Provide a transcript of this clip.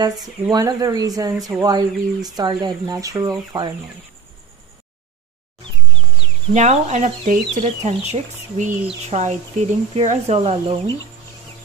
That's one of the reasons why we started natural farming. Now, an update to the 10 chicks. We tried feeding pure Azolla alone.